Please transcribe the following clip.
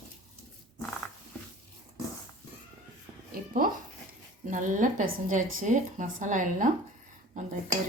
இப்போது நல்லா பிசைஞ்சாச்சு மசாலா எல்லாம் அந்த கறி.